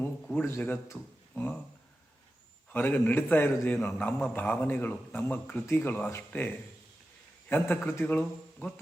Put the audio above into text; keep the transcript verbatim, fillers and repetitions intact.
ಕೂಡಿ ಜಗತ್ತು. ಹೊರಗೆ ನಡೀತಾ ಇರೋದೇನು? ನಮ್ಮ ಭಾವನೆಗಳು, ನಮ್ಮ ಕೃತಿಗಳು ಅಷ್ಟೇ. ಎಂಥ ಕೃತಿಗಳು ಗೊತ್ತ.